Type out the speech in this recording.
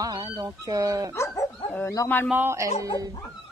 Hein, donc normalement, elle.